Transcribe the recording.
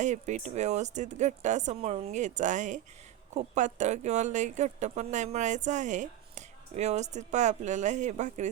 हे पीठ व्यवस्थित घट्ट असं मळून घ्यायचं आहे. खूप पातळ किंवा लई घट्ट पण नाही मळायचं आहे. व्यवस्थित आपल्याला हे भाकरी.